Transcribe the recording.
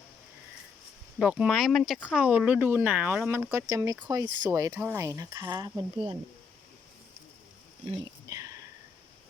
ดอกไม้มันจะเข้าฤดูหนาวแล้วมันก็จะไม่ค่อยสวยเท่าไหร่นะคะเพื่อนๆนี่